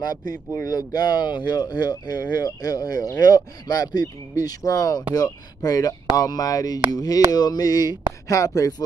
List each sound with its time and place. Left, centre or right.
0.0 s speech: left